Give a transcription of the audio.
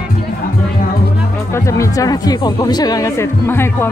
แล้วก็จะมีเจ้าหน้าที่ของกรมวิชาการเกษตรมาให้ความ